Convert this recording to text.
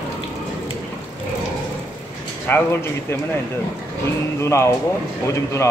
자극을 주기 때문에 이제 분도 나오고 오줌도 나오고.